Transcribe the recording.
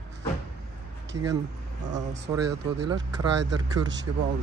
Keyin so'rayotgandinglar, Krayder ko'rishga bog'liq.